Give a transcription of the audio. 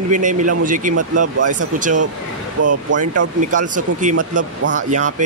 भी नहीं मिला मुझे कि मतलब ऐसा कुछ पॉइंट आउट निकाल सकूं कि मतलब वहाँ यहाँ पे।